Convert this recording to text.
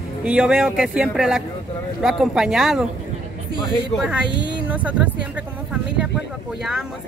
Y yo veo que siempre lo ha acompañado. Sí, pues ahí nosotros siempre como familia pues lo apoyamos.